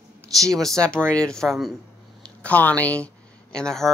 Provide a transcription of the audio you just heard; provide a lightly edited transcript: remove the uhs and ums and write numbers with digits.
She was separated from Connie in the